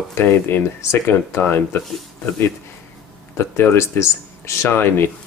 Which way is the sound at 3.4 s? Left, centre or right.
Left.